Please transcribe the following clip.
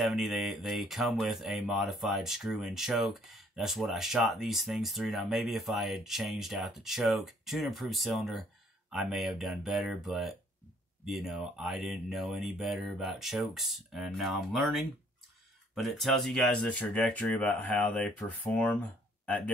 They come with a modified screw and choke. That's what I shot these things through. Now, maybe if I had changed out the choke to an improved cylinder, I may have done better, but, you know, I didn't know any better about chokes, and now I'm learning. But it tells you guys the trajectory about how they perform at